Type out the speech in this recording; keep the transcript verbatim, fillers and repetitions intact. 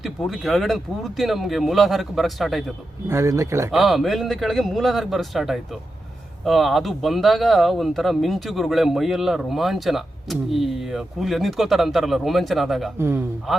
ಪೂರ್ತಿ ಕೆಳಗಡೆ ಪೂರ್ತಿ ನಮಗೆ ಮೂಲಾಧಾರಕ್ಕೆ ಬರಕ್ ಸ್ಟಾರ್ಟ್ ಆಯ್ತು ಅದು. ಮೇಲಿಂದ ಕೆಳಗೆ. ಹಾ, ಮೇಲಿಂದ ಕೆಳಗೆ ಮೂಲಾಧಾರಕ್ಕೆ ಬರಕ್ ಸ್ಟಾರ್ಟ್ ಆಯ್ತು. ಆ, ಅದು ಬಂದಾಗ ಒಂಥರ ಮಿಂಚು ಗುರುಗಳೇ, ಮೈಯೆಲ್ಲ ರೋಮಾಂಚನ. ಈ ಕೂದಲು ಎದ್ದು ನಿಂತ್ಕೋತಾರ ಅಂತಾರಲ್ಲ ರೋಮಾಂಚನ ಆದಾಗ. ಹ್ಮ್. ಆ.